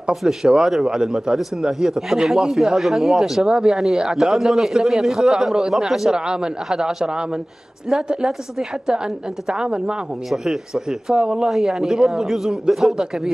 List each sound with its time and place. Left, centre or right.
0.1 s speech: centre
10.3 s speech: centre